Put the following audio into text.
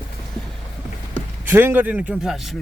주행거리는 좀.